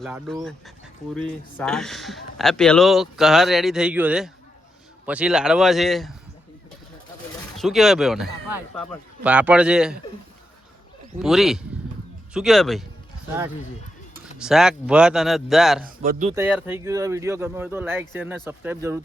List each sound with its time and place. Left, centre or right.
0.0 s a man's voice: centre
7.5 s a man's voice: centre
11.2 s a man's voice: centre
14.3 s a man's voice: centre
15.8 s speech: right
16.3 s speech: centre